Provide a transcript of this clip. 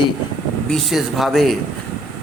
বিশেষভাবে।